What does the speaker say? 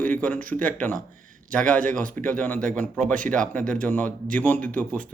তৈরি করেন, শুধু একটা না, জায়গায় জায়গায় হসপিটাল যেন দেখবেন প্রবাসীরা আপনাদের জন্য জীবন দিতেও প্রস্তুত।